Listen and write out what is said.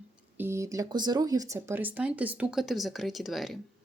І для козерогів це перестаньте стукати в закриті двері.